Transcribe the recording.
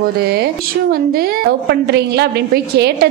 போது ஐஷு வந்து லவ் பண்றீங்களா அப்படின்னு போய் கேட்ட.